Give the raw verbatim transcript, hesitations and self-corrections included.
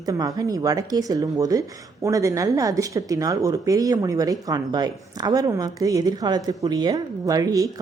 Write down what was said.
நிமித்தமாக நீ வடக்கே செல்லும்போது உனது நல்ல அதிர்ஷ்டத்தினால் ஒரு பெரிய முனிவரை காண்பாய். அவர் உனக்கு எதிர்காலத்துக்குரிய வழியை.